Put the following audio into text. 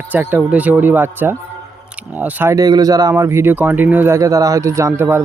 বাচ্চা একটা উঠেছে, ওরই বাচ্চা। সাইডে এগুলো যারা আমার ভিডিও কন্টিনিউ দেখে তারা হয়তো জানতে পারবে।